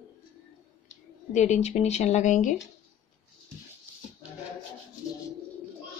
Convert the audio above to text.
1.5 inch पे निशान लगाएंगे।